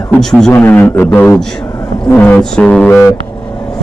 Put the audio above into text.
Which was running into the bilge. So.